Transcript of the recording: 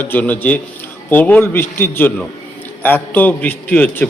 জন্য যে প্রবল বৃষ্টির জন্য এত বৃষ্টি হচ্ছে।